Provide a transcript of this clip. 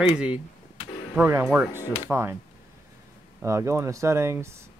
Crazy. The program works just fine. Go into settings.